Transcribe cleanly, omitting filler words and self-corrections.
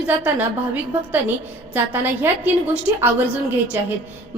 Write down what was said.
जाताना भाविक भक्तांनी जाताना ह्या तीन गोष्टी आवर्जून घ्यायच्या आहेत.